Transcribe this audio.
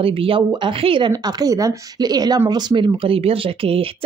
المغربية. وأخيرا أخيرا الاعلام الرسمي المغربي رجع.